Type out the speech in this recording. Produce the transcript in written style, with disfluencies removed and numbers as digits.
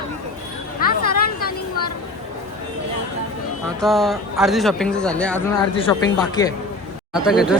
हा, सरळ टर्निंग वर. आता अर्धी शॉपिंग झाली, अजून अर्धी शॉपिंग बाकी आहे. आता घेतो.